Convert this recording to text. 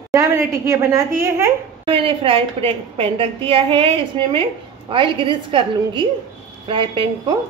यहाँ मैंने टिकिया बना दिए हैं। मैंने फ्राई पैन रख दिया है, इसमें मैं ऑयल ग्रीस कर लूँगी फ्राई पैन को।